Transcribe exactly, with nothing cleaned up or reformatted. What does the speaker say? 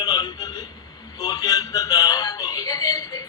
అడుగుతుంది, ఫోన్ చేస్తుంది. దావత్.